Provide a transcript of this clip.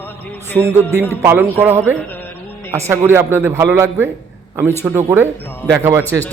সুন্দর দিনটি পালন করা হবে। আশা করি আপনাদের ভালো লাগবে। আমি ছোট করে দেখাবার চেষ্টা।